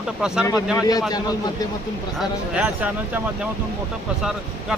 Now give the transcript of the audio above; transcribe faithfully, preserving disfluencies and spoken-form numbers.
प्रसार माध्यमाच्या media channel माध्यमातून माध्यमातून प्रसारण ह्या चॅनलच्या माध्यमातून मोठं प्रसार.